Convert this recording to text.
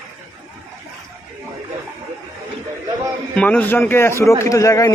মানুষজনকে সুরক্ষিত জায়গায়।